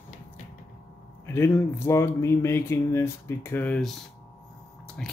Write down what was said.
I didn't vlog me making this because I